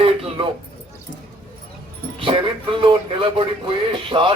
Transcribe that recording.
చరిత్రలో నిలబడిపోయే.